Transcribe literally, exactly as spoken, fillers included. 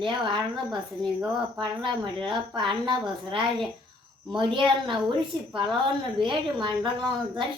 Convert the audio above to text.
ಅರ್ಧ ಬಸನಿಂಗವ್ವ, ಪಡೆದ ಮಡಿಯಪ್ಪ, ಅಣ್ಣ ಬಸವರಾಜ ಮಡಿಯನ್ನು ಉಳಿಸಿ ಫಲವನ್ನು ಬೇಡಿ ಮಂಡಲವನ್ನು.